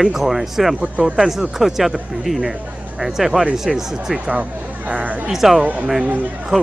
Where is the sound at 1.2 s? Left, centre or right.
Centre.